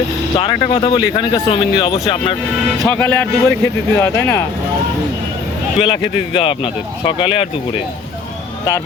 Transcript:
তো আর একটা কথা বলি, এখানকার শ্রমিক নিলে অবশ্যই আপনার সকালে আর দুপুরে খেতে দিতে হয়, তাই না? বেলা খেতে দিতে হয় আপনাদের, সকালে আর দুপুরে। তারপর।